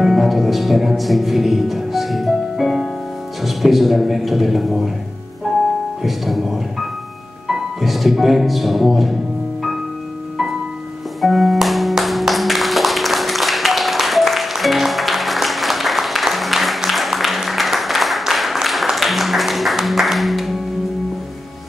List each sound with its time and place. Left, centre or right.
0.0 s music: centre
3.4 s a man's voice: centre
6.0 s a man's voice: centre
11.1 s music: centre